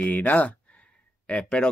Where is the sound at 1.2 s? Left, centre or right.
Left.